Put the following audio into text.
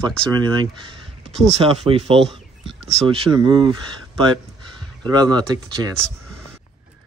Flex or anything. The pool's halfway full, so it shouldn't move, but I'd rather not take the chance.